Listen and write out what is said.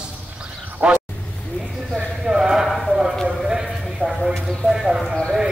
Nisi se htio razlikovati od grešnika koji su čekali na red.